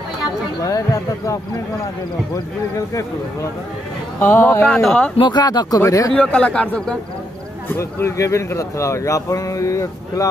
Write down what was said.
भरि रात तो अपने गाना गेलो, भोजपुरी गेलकै। मौका दह। मौका दह को बेरे। भोजपुरियो कलाकार सबके। भोजपुरी गेबे नहीं करता थोड़ा अपन। खिलाफ।